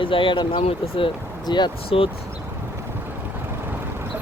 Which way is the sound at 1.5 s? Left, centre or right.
Left.